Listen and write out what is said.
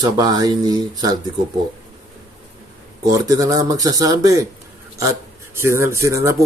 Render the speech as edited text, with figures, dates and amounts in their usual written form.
Sa bahay ni Zaldy Co po. Korte na lang ang magsasabi. At sila na po.